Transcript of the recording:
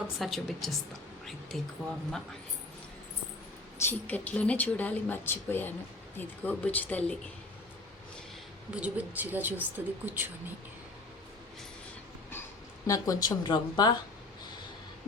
ఒకసారి చూపించేస్తా. ఇదిగో అమ్మ, చీకట్లోనే చూడాలి, మర్చిపోయాను. ఇదిగో బుజ్జి తల్లి, బుజ్జి బుజ్జిగా చూస్తుంది కూర్చొని. నాకు కొంచెం రొంప.